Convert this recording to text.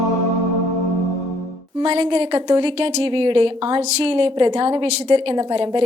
മലങ്കര കത്തോലിക്ക ടിവിയുടെ ആഴ്ചയിലെ പ്രധാന വിശുദ്ധർ എന്ന പരമ്പര.